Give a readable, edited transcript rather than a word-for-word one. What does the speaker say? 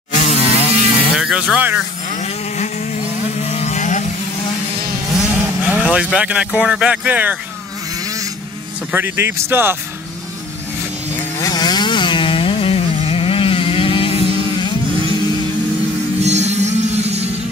There goes Ryder. Well, he's back in that corner back there. Some pretty deep stuff.